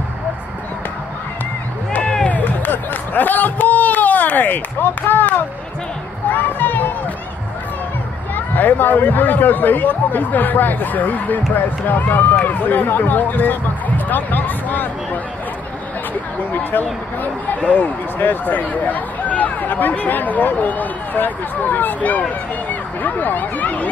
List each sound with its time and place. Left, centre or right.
2.2 s music: left
2.6 s a sound: left
8.5 s speech: left
16.5 s speech: left